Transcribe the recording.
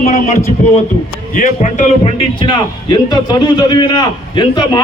మనం మర్చిపోవద్దు. ఏ పంటలు పండించినా, ఎంత చదువు చదివినా, ఎంత.